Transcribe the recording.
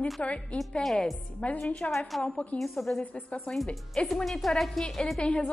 Monitor IPS, mas a gente já vai falar um pouquinho sobre as especificações dele. Esse monitor aqui, ele tem